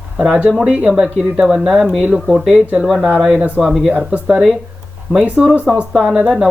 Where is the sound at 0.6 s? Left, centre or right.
Centre.